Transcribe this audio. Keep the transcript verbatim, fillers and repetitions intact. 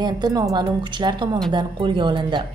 Noma'lum kuchlar tomonidan qo'lga olindi.